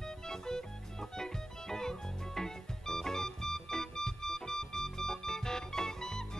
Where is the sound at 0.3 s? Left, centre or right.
Centre.